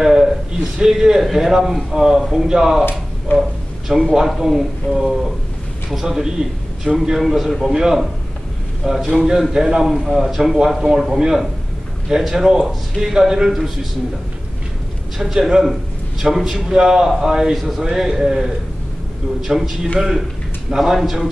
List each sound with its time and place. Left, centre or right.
0.0 s a sound: centre
0.7 s a man's voice: centre
3.3 s a man's voice: left
3.9 s a man's voice: centre
7.0 s a man's voice: centre
7.7 s a man's voice: centre
9.1 s a man's voice: centre
15.1 s a man's voice: centre
17.6 s a man's voice: centre